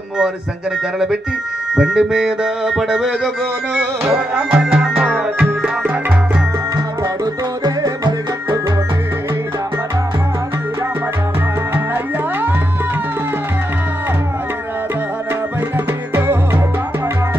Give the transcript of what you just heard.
వారి సంకన కర్రలు పెట్టి బండి మీద పడవేసుకోను తాడుతోనే మరిగట్టుకోని అయ్యా. పైన.